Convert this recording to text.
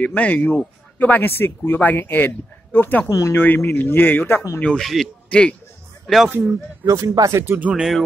Men yo, yo pa gen sekou, yo pa gen èd. Yo tankou moun yo imilye, yo tankou moun yo jete. Lè yo fin pase tout jounen yo.